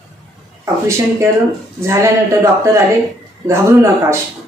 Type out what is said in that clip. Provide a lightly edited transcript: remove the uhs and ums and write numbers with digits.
Operation करून झाल्यानंतर doctor आले, घाबरू नका.